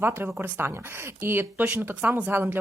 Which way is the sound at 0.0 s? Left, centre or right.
Right.